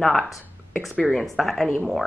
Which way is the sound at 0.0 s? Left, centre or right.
Centre.